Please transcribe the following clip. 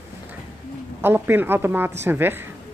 Alle pinautomaten zijn weg.